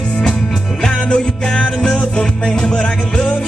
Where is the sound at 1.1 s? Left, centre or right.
Left.